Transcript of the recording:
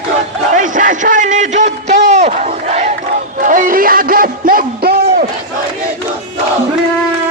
এই শেষ হয়নি যুদ্ধ, এই রিয়া মুগ্ধ।